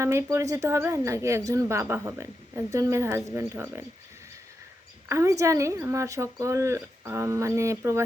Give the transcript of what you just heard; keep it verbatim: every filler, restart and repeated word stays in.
নামেই পরিচিত হবেন, নাকি একজন বাবা হবেন, একজন মেয়ের হাজব্যান্ড হবেন? আমি জানি আমার সকল মানে প্রবাসী।